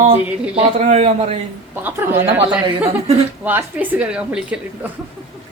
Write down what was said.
പാത്രം കഴുകാൻ പറയും. പാത്രം. എന്നാ പാത്രം കഴുകാൻ. വാഷ് ബേസ് കഴുകാൻ വിളിക്കലുണ്ടോ?